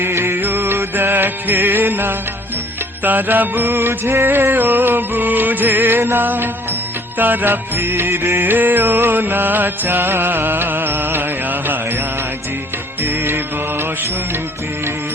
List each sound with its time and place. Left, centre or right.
0.0 s music: right
8.5 s music: right
13.0 s mantra: right